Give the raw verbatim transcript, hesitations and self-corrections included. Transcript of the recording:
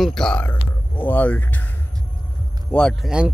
Anchor world what.